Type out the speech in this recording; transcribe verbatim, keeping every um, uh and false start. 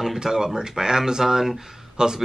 I'm gonna be talking about merch by Amazon, Hustle.